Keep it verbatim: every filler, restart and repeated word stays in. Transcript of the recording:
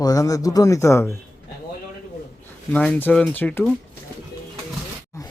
ও, এখান থেকে দুটো নিতে হবে। Nine seven three two.